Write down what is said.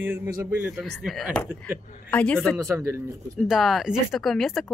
Мы забыли там снимать. А здесь там на самом деле невкусно. Да, здесь такое место.